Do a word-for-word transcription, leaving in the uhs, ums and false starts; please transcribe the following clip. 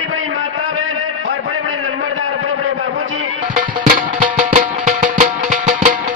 बड़ी माता बहन और बड़े बड़े नंबरदार, बड़े बड़े बाबूजी।